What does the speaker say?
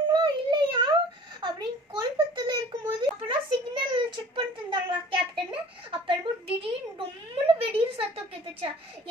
இல்லையா அப்படின்னு குழப்பத்துல இருக்கும்போது அப்பனா சிக்னல் செக் பண்ணிட்டு இருந்தாங்களா கேப்டன். அப்ப என்னமோ திடீர்னு ரொம்ப வெடிர் சத்தம் கேட்டுச்சா.